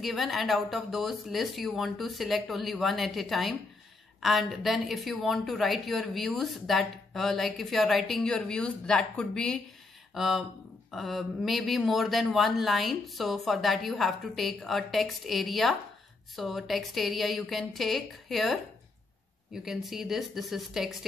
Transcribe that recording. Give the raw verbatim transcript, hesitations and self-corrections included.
Given, and out of those list you want to select only one at a time. And then if you want to write your views, that uh, like if you are writing your views, that could be uh, uh, maybe more than one line. So for that you have to take a text area. So text area you can take here. You can see this, this is text.